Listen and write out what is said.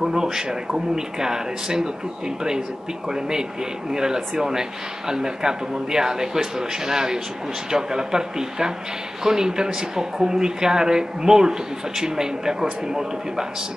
Conoscere, comunicare, essendo tutte imprese piccole e medie in relazione al mercato mondiale, questo è lo scenario su cui si gioca la partita, con internet si può comunicare molto più facilmente a costi molto più bassi.